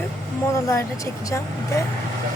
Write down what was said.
Molalarda çekeceğim. Bir de.